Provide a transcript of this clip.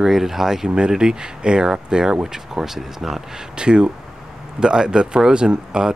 High humidity air up there, which of course it is not, to the frozen